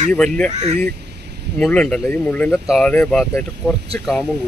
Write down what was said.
ഈ വലിയ ഈ മുള്ളുണ്ടല്ലോ, ഈ മുള്ളിന്റെ താഴെ ഭാഗത്തായിട്ട് കുറച്ച് കാമ്പും കൂടി.